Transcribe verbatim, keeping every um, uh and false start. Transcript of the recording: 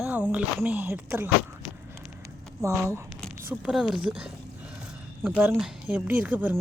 அவங்களுக்குமே எடுத்துடலாம். வாவ், சூப்பராக வருது. இங்கே பாருங்கள் எப்படி இருக்குது பாருங்கள்.